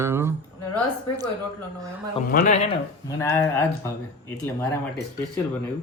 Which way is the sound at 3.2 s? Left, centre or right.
Centre.